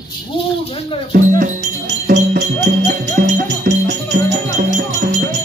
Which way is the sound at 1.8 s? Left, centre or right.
Right.